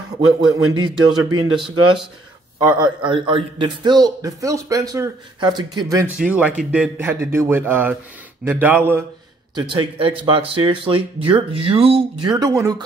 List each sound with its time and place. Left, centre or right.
0.2 s a man's voice: right
2.8 s a man's voice: right
6.1 s a man's voice: centre
9.6 s speech: right